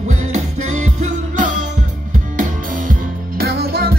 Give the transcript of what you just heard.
When you stay too long. Never.